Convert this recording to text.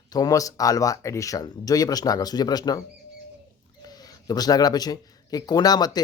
Thomas Alva Edison. જોઈએ પ્રશ્ન આગળ. શું છે પ્રશ્ન? તો પ્રશ્ન આગળ આપે છે કે કોના મતે